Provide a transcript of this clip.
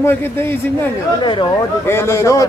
¿Cómo es que te dicen, ñaño? El erótico. El erótico.